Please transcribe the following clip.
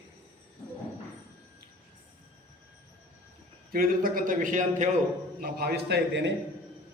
ತಿಳಿದಿರ್ತಕ್ಕಂಥ ವಿಷಯ ಅಂತ ಹೇಳು ನಾನು ಭಾವಿಸ್ತಾ ಇದ್ದೇನೆ.